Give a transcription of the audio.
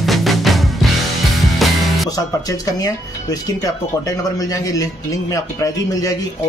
पोशाक परचेज करनी है तो स्क्रीन पे आपको कॉन्टैक्ट नंबर मिल जाएंगे, लिंक में आपको प्राइस भी मिल जाएगी।